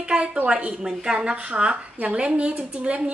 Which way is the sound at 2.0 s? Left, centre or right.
Right.